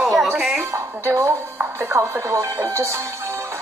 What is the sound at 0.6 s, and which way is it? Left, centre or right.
Music, right.